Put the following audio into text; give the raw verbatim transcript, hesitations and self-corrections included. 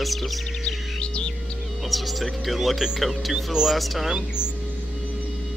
Let's just, let's just take a good look at Coke two for the last time.